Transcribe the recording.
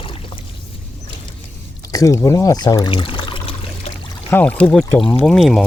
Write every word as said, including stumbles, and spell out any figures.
คือบ่น้อเช้านี่ เฮาคือบ่จมบ่มีหมอง